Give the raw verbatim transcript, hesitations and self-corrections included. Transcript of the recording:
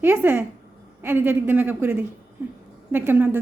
ঠিক আছে, এদিক এদিক দিয়ে মেকআপ করে দিই, দেখ কেমন।